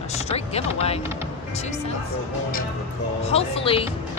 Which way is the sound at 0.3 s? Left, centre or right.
Left.